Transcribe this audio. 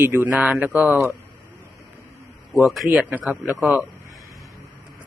อยู่นานแล้วก็ กลัวเครียดนะครับ แล้วก็